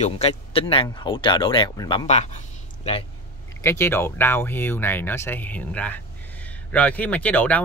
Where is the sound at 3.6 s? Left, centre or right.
Centre.